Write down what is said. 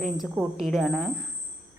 Inch കൂട്ടിയിടുകയാണ്.